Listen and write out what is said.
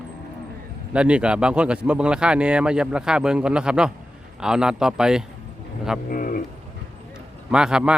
ด้านนี้ก็บางคนก็สิมาเบิ่งราคาแหน่มายับราคาเบิ่งก่อนเนาะครับเนาะเอานัดต่อไปนะครับ มาครับมา